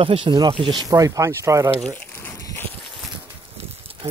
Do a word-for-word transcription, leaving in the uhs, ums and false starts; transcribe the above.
Surface, and then I can just spray paint straight over it.